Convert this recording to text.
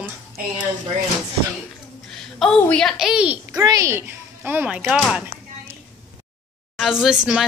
And Brandon's 8. Oh, we got 8. Great. Oh my God. I was listening to my